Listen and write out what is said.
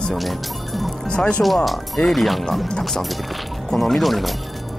すよね。最初はエイリアンがたくさん出てくる。この緑の。